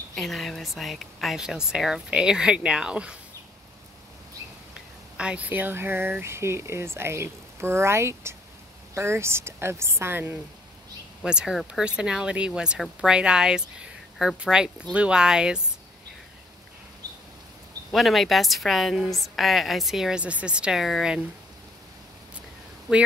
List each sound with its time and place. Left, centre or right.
0.1 s speech: centre
5.1 s speech: centre
11.2 s speech: centre
17.9 s speech: centre